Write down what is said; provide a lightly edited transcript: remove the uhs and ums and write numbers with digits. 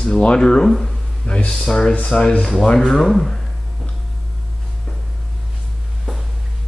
The laundry room, nice size laundry room.